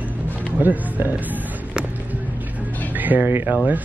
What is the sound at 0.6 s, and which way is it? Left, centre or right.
Speech, right.